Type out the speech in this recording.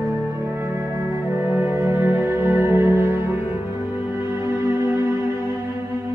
(no speech)